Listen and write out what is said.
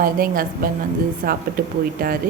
மாதிரி தான் எங்கள் ஹஸ்பண்ட் வந்து சாப்பிட்டு போயிட்டார்.